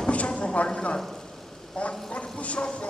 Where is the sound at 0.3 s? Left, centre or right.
Left.